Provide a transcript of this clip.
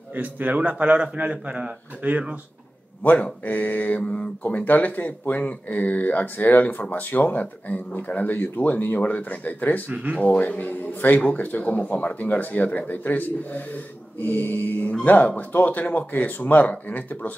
Algunas palabras finales para despedirnos. Bueno, comentarles que pueden acceder a la información en mi canal de YouTube, El Niño Verde 33, o en mi Facebook, estoy como Juan Martín García 33. Y nada, pues todos tenemos que sumar en este proceso.